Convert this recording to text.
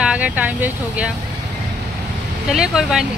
आ गए, time waste हो गया। चलिए कोई बात नहीं।